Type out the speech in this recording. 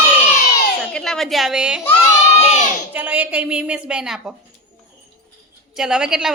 બે. કેટલા વધ્યા હવે? બે. ચલો, એક હિમેશબેન આપો. ચલો, હવે કેટલા?